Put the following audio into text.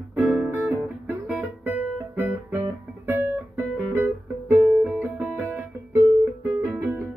(no speech)